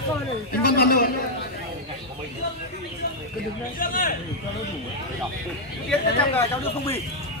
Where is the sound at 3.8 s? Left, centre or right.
Left.